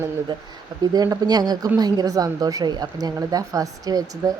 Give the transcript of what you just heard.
അപ്പോൾ ഇത് കണ്ടപ്പോൾ ഞങ്ങൾക്കും ഭയങ്കര സന്തോഷമായി. അപ്പോൾ ഞങ്ങളിതാ ഫസ്റ്റ് വെച്ചത്.